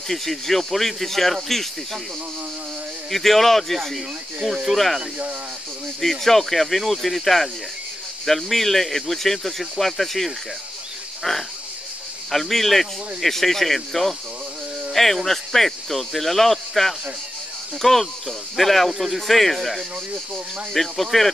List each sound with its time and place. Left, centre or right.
0.1 s speech: centre
3.1 s speech: centre